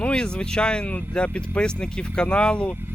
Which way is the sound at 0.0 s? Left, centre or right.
Left.